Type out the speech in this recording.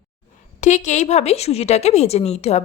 ঠিক এইভাবেই সুজিটাকে ভেজে নিতে হবে।